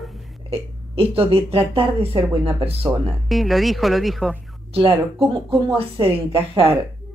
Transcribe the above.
Esto de tratar de ser buena persona. Sí, lo dijo, lo dijo. Claro, ¿cómo hacer encajar?